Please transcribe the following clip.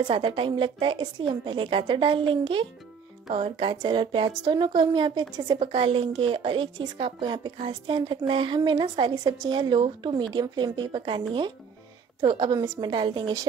ज़्यादा टाइम लगता है, इसलिए हम पहले गाजर डाल लेंगे और गाजर और प्याज दोनों को हम यहाँ पे अच्छे से पका लेंगे। और एक चीज़ का आपको यहाँ पे खास ध्यान रखना है, हमें ना सारी सब्जियाँ लो to medium flame पे ही पकानी है। तो अब हम इसमें डाल देंगे।